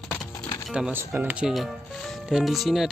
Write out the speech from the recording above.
Kita masukkan aja ya. Dan di sini ada.